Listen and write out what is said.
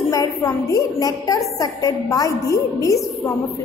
Made from the nectar sucked by the bees from a.